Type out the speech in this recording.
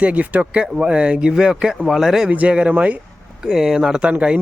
Give ഒക്കെ വളരെ വിജയകരമായി നടത്താൻ കഴിഞ്ഞു.